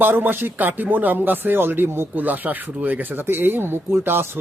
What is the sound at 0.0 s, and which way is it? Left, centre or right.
Speech, right.